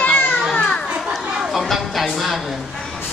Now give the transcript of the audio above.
เขาตั้งใจมากเลย